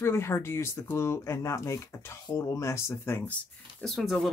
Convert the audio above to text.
Really hard to use the glue and not make a total mess of things. This one's a little